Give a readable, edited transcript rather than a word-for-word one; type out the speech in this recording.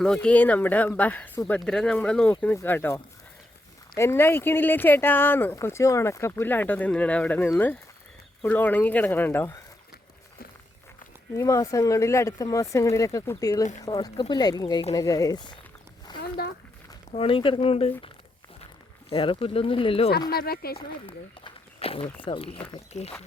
നോക്കി, നമ്മുടെ സുഭദ്ര നമ്മളെ നോക്കി നിൽക്കുക കേട്ടോ. എന്നെ അയക്കണില്ലേ ചേട്ടാന്ന്. കൊച്ചു ഉണക്കപ്പുല്ലാട്ടോ തിന്നണ. അവിടെ നിന്ന് ഫുൾ ഉണങ്ങി കിടക്കണുണ്ടോ. ഈ മാസങ്ങളിൽ, അടുത്ത മാസങ്ങളിലൊക്കെ കുട്ടികൾ ഉണക്കപ്പുല്ലായിരിക്കും കഴിക്കണേ ഗൈസ്. എന്താ? ഉണങ്ങി കിടക്കണുണ്ട്, വേറെ പുല്ലൊന്നും ഇല്ലല്ലോ. സമ്മർ വെക്കേഷൻ വരില്ലേ? Summer vacation.